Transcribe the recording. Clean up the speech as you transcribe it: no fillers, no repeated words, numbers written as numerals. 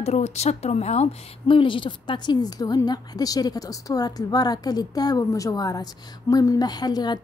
تقدروا تشطروا معاهم. المهم الا جيتوا في الطاكسي نزلوا هنا حدا شركة أسطورة البركة للذهب والمجوهرات. المهم المحل اللي.